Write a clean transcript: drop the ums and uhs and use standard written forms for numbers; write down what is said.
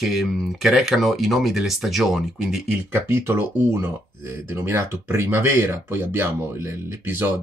che recano i nomi delle stagioni, quindi il capitolo 1 denominato Primavera, poi abbiamo l'episodio.